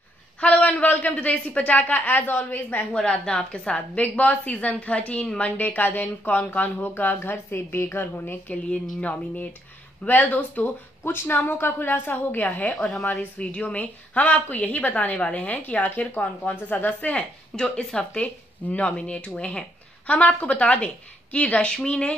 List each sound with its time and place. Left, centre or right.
0.4 s a man's voice: left
3.0 s a woman's voice: centre; by 6.9 s left
6.9 s a woman's voice: left
8.5 s a woman's voice: left
12.4 s a woman's voice: left